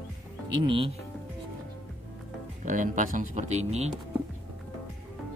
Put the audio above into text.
Ini kalian pasang seperti ini.